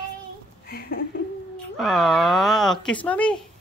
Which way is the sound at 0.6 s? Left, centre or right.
Left.